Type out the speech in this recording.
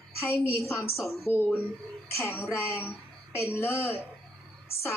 ให้มีความสมบูรณ์ แข็งแรง เป็นเลิศ